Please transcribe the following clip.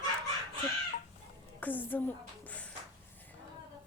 Çok kızdım.